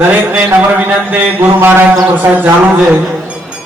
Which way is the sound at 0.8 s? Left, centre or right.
Right.